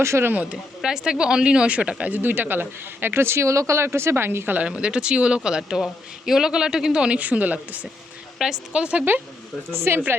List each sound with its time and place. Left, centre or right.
0.0 s speech: right
0.5 s speech: centre
2.1 s speech: right
4.5 s speech: right
7.2 s a woman's voice: right
8.4 s speech: centre
8.7 s a woman's voice: right
9.9 s speech: right